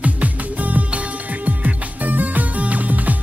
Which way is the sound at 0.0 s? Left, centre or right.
Right.